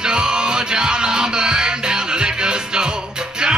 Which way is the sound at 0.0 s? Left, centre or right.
Centre.